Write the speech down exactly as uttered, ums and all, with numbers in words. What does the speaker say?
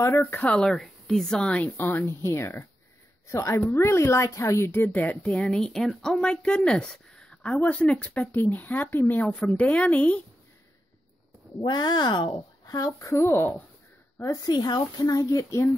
Watercolor design on here. So I really like how you did that, Danny. And oh my goodness, I wasn't expecting Happy Mail from Danny. Wow, how cool. Let's see, how can I get in?